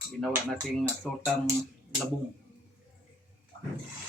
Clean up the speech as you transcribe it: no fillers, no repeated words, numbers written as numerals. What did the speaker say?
Ginawa nating tortang labong.